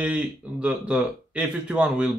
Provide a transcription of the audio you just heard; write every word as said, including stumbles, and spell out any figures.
The, the A fifty-one will